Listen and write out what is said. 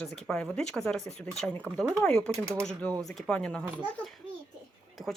Закипає водичка, зараз я сюди чайником доливаю, потім довожу до закипання на газу. Ти хочеш?